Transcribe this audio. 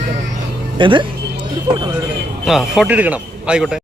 എന്ത്? ആ, ഫോട്ടോ എടുക്കണം. ആയിക്കോട്ടെ.